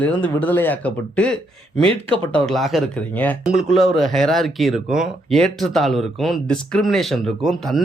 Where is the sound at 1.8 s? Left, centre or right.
Centre.